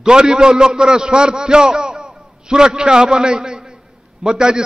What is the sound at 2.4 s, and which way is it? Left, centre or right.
A man's voice, centre.